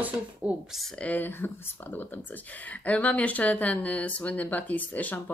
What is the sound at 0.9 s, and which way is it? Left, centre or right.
Speech, left.